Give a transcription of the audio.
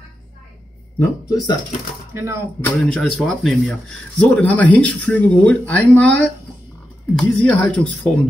Ne? So ist das. Genau. Wir wollen ja nicht alles vorab nehmen hier. So, dann haben wir Hähnchenflügel geholt. Einmal diese hier Haltungsform.